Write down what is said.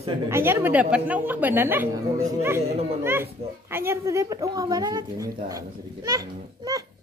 Hanyar bedapat nah ungah banar nah. Nah, hanyar terdapat ungah banar. Ini tak sedikit. Nah, nah.